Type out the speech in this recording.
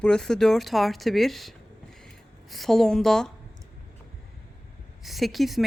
Burası 4+1. Salonda 8.